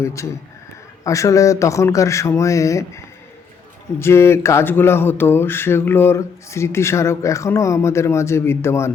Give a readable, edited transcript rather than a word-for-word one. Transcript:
রয়েছে। আসলে তখনকার সময়ে যে কাজগুলো হতো সেগুলোর স্মৃতিস্মারক এখনও আমাদের মাঝে বিদ্যমান।